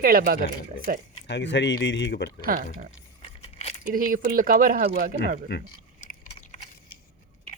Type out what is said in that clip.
ಕೆಳಭಾಗದಿಂದ, ಸರಿ. ಹಾಗೆ ಸರಿ, ಇದು ಹೀಗೆ ಬರ್ತದೆ. ಹಾ ಹಾ ಇದು ಹೀಗೆ ಫುಲ್ ಕವರ್ ಆಗುವ ಹಾಗೆ ಮಾಡಬೇಕು.